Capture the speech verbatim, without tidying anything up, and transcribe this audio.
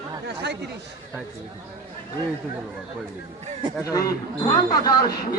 এই তো গেল কয় মিনিট। সেই পুরান বাজার।